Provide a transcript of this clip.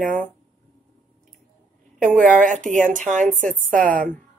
And we are at the end times. It's